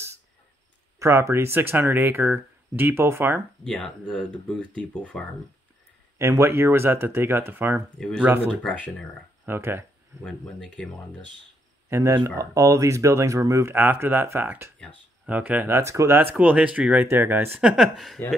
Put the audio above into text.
Property, 600 acre depot farm. Yeah, the Booth Depot Farm. And what year was that that they got the farm? It was roughly in the Depression era. Okay. When they came on this. And then all of these buildings were moved after that fact. Yes. Okay, that's cool. That's cool history right there, guys. Yeah.